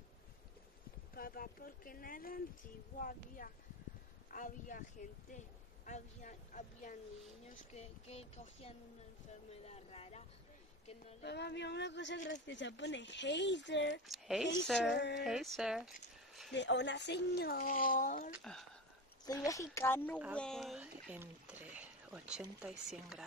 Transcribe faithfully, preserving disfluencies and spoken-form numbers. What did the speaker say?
Papá, porque en la edad antigua había, había gente, había, había niños que, que cogían una enfermedad rara. Que no le... Papá, había una cosa graciosa. Pone "Hey sir". Hey, sir. Hey, sir. De hola, señor. Soy mexicano, Agua güey. Entre ochenta y cien grados.